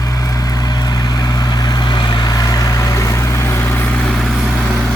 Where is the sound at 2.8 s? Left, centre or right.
Left.